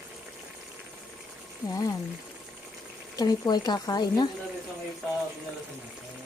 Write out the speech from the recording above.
Yan. Kami po ay kakain na.